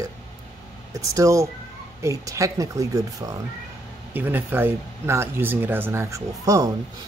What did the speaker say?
It's still a technically good phone, even if I'm not using it as an actual phone.